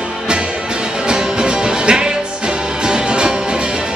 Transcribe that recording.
Dance.